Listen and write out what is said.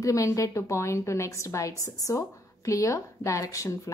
Incremented to point to next bytes. So clear direction flag.